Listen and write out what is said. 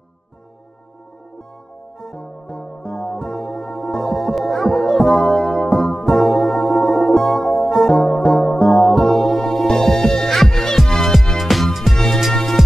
(no speech)